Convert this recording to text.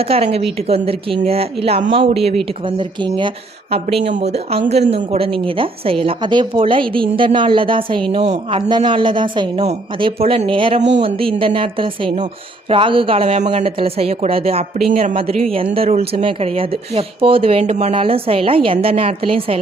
சொந்தக்காரங்க வீட்டுக்கு வந்திருக்கீங்க, இல்லை அம்மாவுடைய வீட்டுக்கு வந்திருக்கீங்க அப்படிங்கும்போது அங்கிருந்தும் கூட நீங்கள் இதை செய்யலாம். அதே போல் இது இந்த நாளில் தான் செய்யணும், அந்த நாளில் தான் செய்யணும், அதே போல் நேரமும் வந்து இந்த நேரத்தில் செய்யணும், ராகு காலம் வேமகண்டத்தில் செய்யக்கூடாது அப்படிங்கிற மாதிரியும் எந்த ரூல்ஸுமே கிடையாது. எப்போது வேண்டுமானாலும் செய்யலாம், எந்த நேரத்துலையும் செய்யலாம்.